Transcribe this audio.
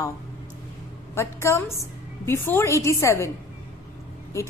What comes before 87?